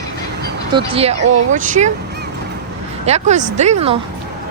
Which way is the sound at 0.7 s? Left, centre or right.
Centre.